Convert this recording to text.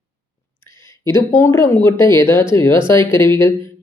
இது போன்ற உங்கள்கிட்ட ஏதாச்சும் விவசாய கருவிகள்.